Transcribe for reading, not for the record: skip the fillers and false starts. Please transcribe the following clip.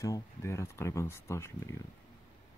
دايرة تقريبا 16 مليون.